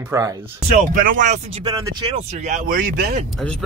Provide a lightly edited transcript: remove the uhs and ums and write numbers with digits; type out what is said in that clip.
Prize. So, been a while since you've been on the channel, Sir Yacht. Where you been? I've just been